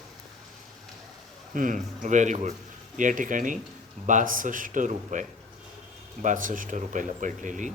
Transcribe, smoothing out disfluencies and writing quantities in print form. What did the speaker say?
Very good. या ठिकाणी 62 रुपये, 62 रुपयाला पडलेली.